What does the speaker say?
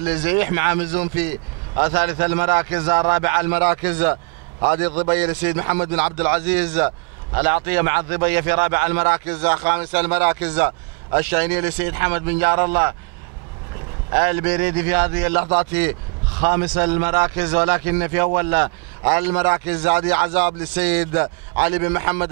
الزيح مع مزون في ثالث المراكز. رابع المراكز هذه الظبية للسيد محمد بن عبد العزيز العطية مع الظبية في رابع المراكز. خامس المراكز الشاهينية للسيد حمد بن جار الله البريدي في هذه اللحظات خامس المراكز، ولكن في أول المراكز هذه عذاب للسيد علي بن محمد.